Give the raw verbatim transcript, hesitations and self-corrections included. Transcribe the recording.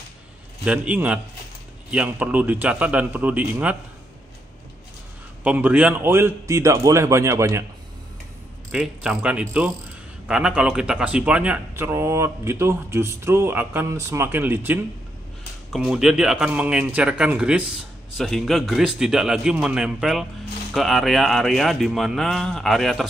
Dan ingat, yang perlu dicatat dan perlu diingat, pemberian oil tidak boleh banyak-banyak. Oke, camkan itu, karena kalau kita kasih banyak, cerot gitu, justru akan semakin licin. Kemudian dia akan mengencerkan grease, sehingga grease tidak lagi menempel ke area-area di mana area tersebut.